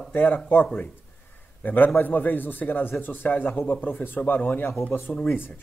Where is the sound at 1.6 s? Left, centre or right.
Left.